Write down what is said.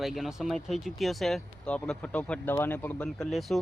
વાગ્યાનો સમય થઈ ચૂક્યો છે, તો આપણે ફટોફટ દવાને પણ બંધ કરી લેશું.